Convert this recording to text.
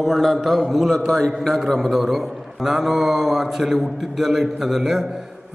ಸೋಮಣ್ಣ ಅಂತ ಮೂಲತಃ ಇಟ್ನಾ ಗ್ರಾಮದವರು. ನಾನು ಆ್ಯಕ್ಚುಲಿ ಹುಟ್ಟಿದ್ದೆಲ್ಲ ಇಟ್ನದಲ್ಲೇ.